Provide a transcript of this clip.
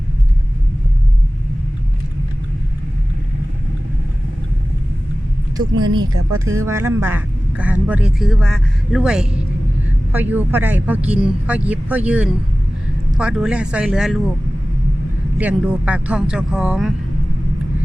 ทุกมื้อนี้ก็บ่ถือว่าลำบากก็หันบ่ได้ถือว่ารวย พออยู่พอได้พอกิน พอหยิบพอยื่น พอดูแลซอยเหลือลูก เลี้ยงดูปากท้องเจ้าของ